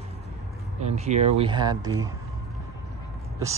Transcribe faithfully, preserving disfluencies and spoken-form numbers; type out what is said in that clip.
And here we had the, the